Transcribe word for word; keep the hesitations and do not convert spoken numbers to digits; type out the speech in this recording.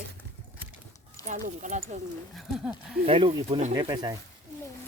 เราหลุมกับเราถึง ได้ลูกอีกผู้หนึ่งได้ไปใส่